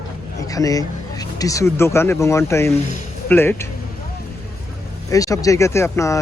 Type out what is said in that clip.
এখানে টিস্যুর দোকান এবং on time plate, এইসব জায়গাতে আপনার।